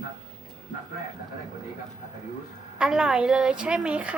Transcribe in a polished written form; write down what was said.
อร่อยเลยใช่ไหมคะ?